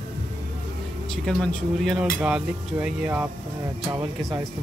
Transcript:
Chicken Manchurian और garlic जो है ये आप चावल के साथ।